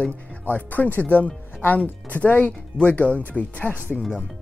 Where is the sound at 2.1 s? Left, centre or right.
Left.